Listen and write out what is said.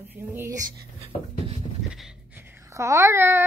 Carter!